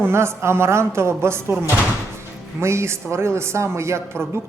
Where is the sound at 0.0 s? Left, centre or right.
Right.